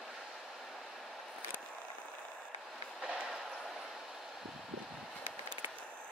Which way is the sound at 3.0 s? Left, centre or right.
Centre.